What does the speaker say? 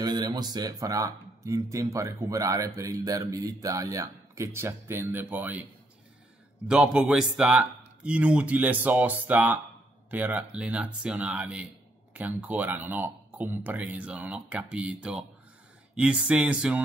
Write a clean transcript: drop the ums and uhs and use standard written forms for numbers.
Vedremo se farà in tempo a recuperare per il derby d'Italia che ci attende poi dopo questa inutile sosta per le nazionali, che ancora non ho compreso, non ho capito il senso in un